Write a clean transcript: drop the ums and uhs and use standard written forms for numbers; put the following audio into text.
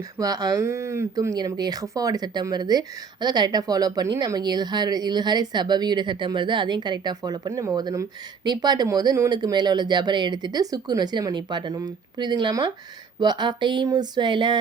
வ அன்தும் இங்கே நமக்கு இஹ்ஃபாவோட சட்டம் வருது, அதை கரெக்டாக ஃபாலோ பண்ணி நமக்கு இல்ஹாரை சபவியோட சட்டம் வருது, அதையும் கரெக்டாக ஃபாலோ பண்ணி நம்ம ஓதணும். நிப்பாட்டும் போது நூனுக்கு மேலே உள்ள ஜபரை எடுத்துட்டு சுக்குன்னு வச்சு நம்ம நிப்பாட்டணும். புரியுதுங்களாமா? வ அகீமு.